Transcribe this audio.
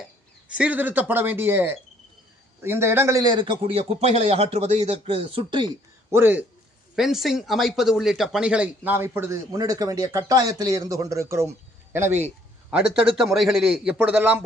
சீர்திருத்தப்பட வேண்டிய இந்த இடங்களிலே இருக்கக்கூடிய குப்பைகளை அகற்றுவது, இதற்கு சுற்றி ஒரு ஃபென்சிங் அமைப்பது உள்ளிட்ட பணிகளை நாம் இப்பொழுது முன்னெடுக்க வேண்டிய கட்டாயத்திலே இருந்து கொண்டிருக்கிறோம். எனவே அடுத்தடுத்த முறைகளிலே எப்பொழுதெல்லாம்.